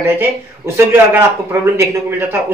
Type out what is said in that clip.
रहे थे, उस वक्त जो अगर आपको प्रॉब्लम देखने को मिलता था।